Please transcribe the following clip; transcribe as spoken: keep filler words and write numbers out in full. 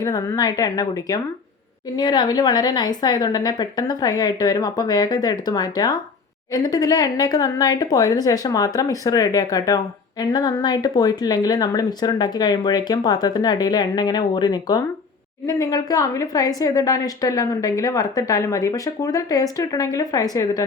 നന്നായിട്ട് എണ്ണ കുടിക്കും. പിന്നെ ഒരു അവിൽ വളരെ നൈസ് ആയതുകൊണ്ട് തന്നെ പെട്ടെന്ന് ഫ്രൈ ആയിട്ട് വരും. അപ്പോൾ വേഗം ഇതെടുത്ത് മാറ്റാം. എന്നിട്ട് ഇതിലെ എണ്ണയൊക്കെ നന്നായിട്ട് പോയതിന് ശേഷം മാത്രം മിക്സർ റെഡിയാക്കാം കേട്ടോ. എണ്ണ നന്നായിട്ട് പോയിട്ടില്ലെങ്കിൽ നമ്മൾ മിക്സർ ഉണ്ടാക്കി കഴിയുമ്പോഴേക്കും പാത്രത്തിന്റെ അടിയിൽ എണ്ണ ഇങ്ങനെ ഊറി നിൽക്കും. പിന്നെ നിങ്ങൾക്ക് അവിൽ ഫ്രൈ ചെയ്തിടാൻ ഇഷ്ടമല്ല എന്നുണ്ടെങ്കിൽ വറുത്തിട്ടാലും മതി. പക്ഷേ കൂടുതൽ ടേസ്റ്റ് കിട്ടണമെങ്കിൽ ഫ്രൈ ചെയ്തിട്ട്.